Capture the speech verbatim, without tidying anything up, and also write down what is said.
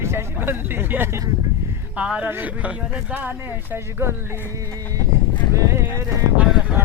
শেষ গল্লি আর আর ভিডিওরে জানে শেষ গল্লি রে রে।